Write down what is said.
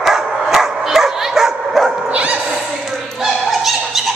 Good. Yes.